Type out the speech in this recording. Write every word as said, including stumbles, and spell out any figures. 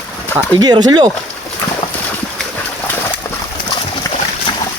Ah, Igi, Rosilio.